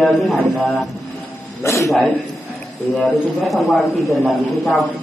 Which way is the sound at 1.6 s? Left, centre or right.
Left.